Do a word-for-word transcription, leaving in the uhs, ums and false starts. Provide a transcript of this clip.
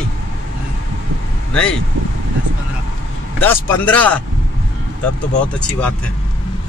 नहीं, दस पंद्रह। दस पंद्रह, तब तो बहुत अच्छी बात है।